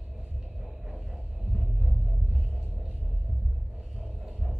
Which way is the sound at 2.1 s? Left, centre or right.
Right.